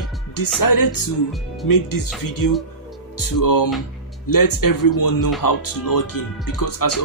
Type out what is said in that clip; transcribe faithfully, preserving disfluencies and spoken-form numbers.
Decided to make this video to um let everyone know how to log in, because as of